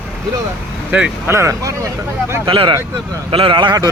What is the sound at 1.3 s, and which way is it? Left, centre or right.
Speech, right.